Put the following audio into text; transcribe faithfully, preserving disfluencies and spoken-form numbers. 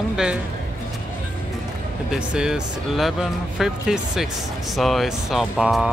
Hongdae. This is eleven fifty-six, so it's about